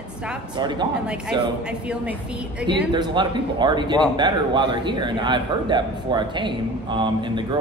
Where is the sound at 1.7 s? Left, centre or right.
Centre.